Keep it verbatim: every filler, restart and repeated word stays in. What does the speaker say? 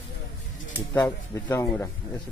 भित्ता भित्तामा उडा यसो।